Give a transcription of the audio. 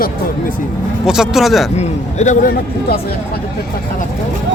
75,000। এটা করে না খুঁত আছে, এক পাকে পেটটা খারাপ তো।